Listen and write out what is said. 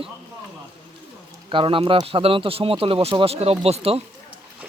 কারণ আমরা সাধারণত সমতলে বসবাস করে অভ্যস্ত।